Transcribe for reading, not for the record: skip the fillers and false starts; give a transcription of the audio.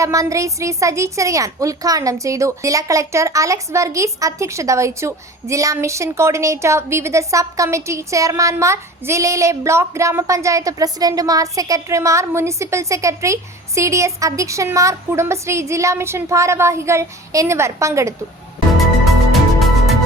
മന്ത്രി ശ്രീ സജി ചെറിയാൻ ഉദ്ഘാടനം ചെയ്തു. ജില്ലാ കളക്ടർ അലക്സ് വർഗീസ് അധ്യക്ഷത വഹിച്ചു. ജില്ലാ മിഷൻ കോർഡിനേറ്റർ, വിവിധ സബ് കമ്മിറ്റി ചെയർമാൻമാർ, ജില്ലയിലെ ബ്ലോക്ക് ഗ്രാമപഞ്ചായത്ത് പ്രസിഡന്റുമാർ, സെക്രട്ടറിമാർ, municipal secretary, CDS അധ്യക്ഷന്മാർ, കുടുംബശ്രീ ജില്ലാ മിഷൻ ഭാരവാഹികൾ എന്നിവർ പങ്കെടുത്തു.